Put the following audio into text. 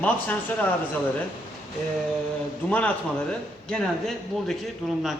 MAP sensör arızaları, duman atmaları genelde buradaki durumdan.